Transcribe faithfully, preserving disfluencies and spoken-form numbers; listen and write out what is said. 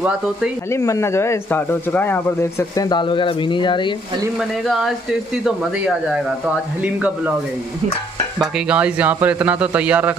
बात होते ही हलीम बनना जो है स्टार्ट हो चुका है। यहाँ पर देख सकते हैं दाल वगैरह भीनी जा रही है। हलीम बनेगा आज टेस्टी तो मज़ा ही आ जाएगा। तो आज हलीम का ब्लॉग है ये। बाकी गाइस यहाँ पर इतना तो तैयार रखा।